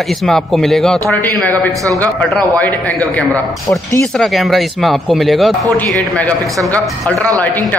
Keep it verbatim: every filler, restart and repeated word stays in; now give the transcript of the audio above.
इसमें आपको मिलेगा थर्टीन मेगापिक्सल का ultra wide angle camera और तीसरा कैमरा इसमें आपको मिलेगा अड़तालीस मेगापिक्सल का अल्ट्रा लाइटिंग।